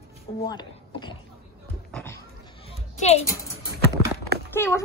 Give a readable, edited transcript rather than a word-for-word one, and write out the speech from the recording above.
Water. Okay. Okay. Okay, where's